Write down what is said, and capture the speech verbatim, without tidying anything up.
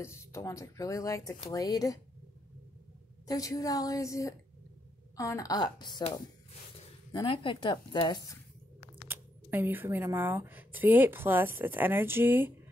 The ones I really like, the Glade, they're two dollars on up. So then I picked up this, maybe for me tomorrow. It's V eight Plus. It's energy.